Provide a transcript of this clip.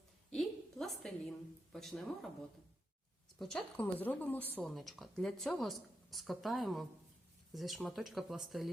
І пластилін. Почнемо роботу. Спочатку ми зробимо сонечко. Для цього скатаємо зі шматочка пластиліну.